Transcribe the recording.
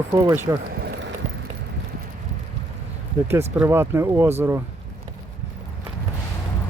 Брюховичах якесь приватне озеро.